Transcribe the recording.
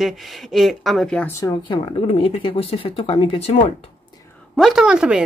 E a me piacciono chiamarlo grumini perché questo effetto qua mi piace molto molto molto bene.